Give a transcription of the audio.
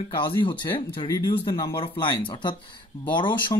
কাজই হচ্ছে যে reduce the number of lines, অর্থাৎ বড়।